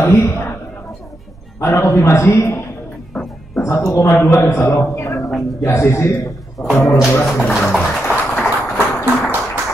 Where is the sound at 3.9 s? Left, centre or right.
Left.